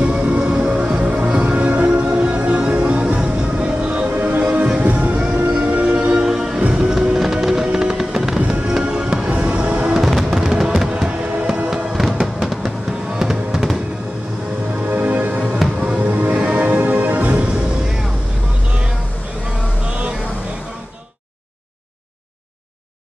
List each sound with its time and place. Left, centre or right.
0.0 s music: right
5.9 s music: centre
10.0 s fireworks: centre
10.5 s music: centre
14.9 s music: right